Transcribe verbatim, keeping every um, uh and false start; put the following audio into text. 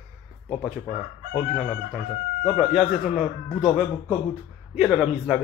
Pompa ciepła, oryginalna Britańca. Dobra, ja zjeżdżam na budowę, bo kogut nie da nam nic nagrać.